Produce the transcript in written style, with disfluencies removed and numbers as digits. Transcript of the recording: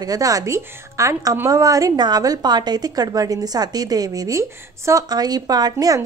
కదా అది. అండ్ అమ్మవారి నావెల్ పార్ట్ అయితే ఇక్కడ పడింది, సతీదేవిది. సో ఈ పార్ట్ని.